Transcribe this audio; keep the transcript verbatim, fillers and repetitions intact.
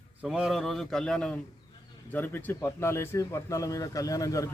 సోమవారం రోజు కళ్యాణం జరిపించి పట్నాలు వేసి పట్నాల మీద కళ్యాణం జరిపి.